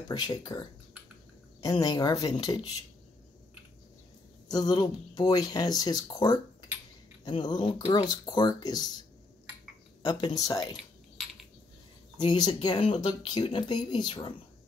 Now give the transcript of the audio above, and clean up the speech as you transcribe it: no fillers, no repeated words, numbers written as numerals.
Shaker. And they are vintage. The little boy has his cork, and the little girl's cork is up inside. These, again, would look cute in a baby's room.